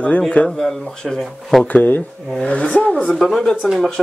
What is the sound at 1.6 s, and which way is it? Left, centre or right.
Speech, left.